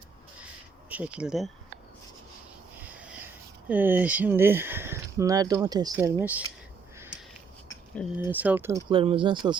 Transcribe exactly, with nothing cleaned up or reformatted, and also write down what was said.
Bu şekilde. Ee, şimdi bunlar domateslerimiz. Ee, salatalıklarımız nasıl?